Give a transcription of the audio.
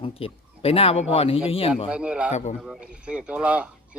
67 ไปหน้าบ่พ่อนี่อยู่เฮียนบ่ ไปนี่ล่ะ ครับผม ซื้อตัวละ